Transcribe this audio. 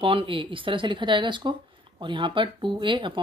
a इस तरह से लिखा जाएगा इसको, और यहाँ पर 2a।